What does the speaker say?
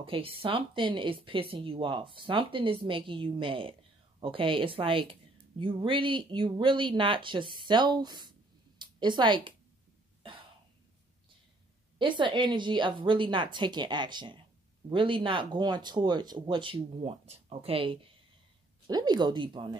Okay, something is pissing you off. Something is making you mad. Okay, it's like you really not yourself. It's like it's an energy of really not taking action, really not going towards what you want. Okay, let me go deep on that.